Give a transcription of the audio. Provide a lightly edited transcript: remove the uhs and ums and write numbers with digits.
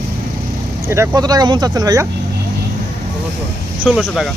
এটা কত টাকা মন চাচ্ছেন ভাইয়া? 1600 টাকা।